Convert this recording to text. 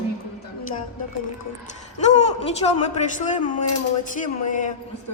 Так. Да, до канікул. Ну, нічого, ми прийшли, ми молодці, ми.